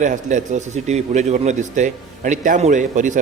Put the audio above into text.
असल्याचं CCTV फुटेजवरनं दिसतंय आणि त्यामुळे परिसरात.